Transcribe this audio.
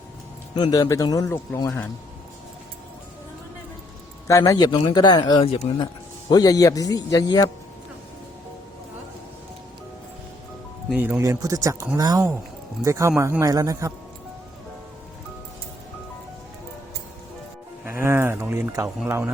นู่นเดินไปตรงนู้นลูกโรงอาหาร ได้ไหมเหยียบตรงนั้นก็ได้เออเหยียบตรงนั้นน่ะโอ้ยอย่าเหยียบสิอย่าเหยียบ นี่โรงเรียนพุทธจักรของเรา ผมได้เข้ามาข้างในแล้วนะครับโรงเรียนเก่าของเรานะ